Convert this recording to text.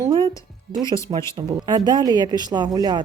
Омлет дуже смачно було. А далі я пішла гуляти.